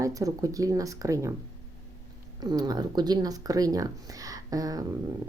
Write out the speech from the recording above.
Рукодільна скриня. Рукодільна скриня.